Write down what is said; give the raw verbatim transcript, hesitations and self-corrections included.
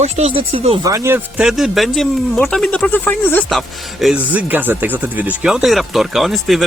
To zdecydowanie wtedy będzie można mieć naprawdę fajny zestaw z gazetek za te dwie dyszki. Mam tutaj Raptorka, on jest w tej